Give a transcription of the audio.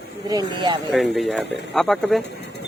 ఇది 2.50. 2.50. ఆ పక్కది?